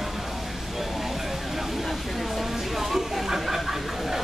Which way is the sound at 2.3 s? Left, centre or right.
Centre.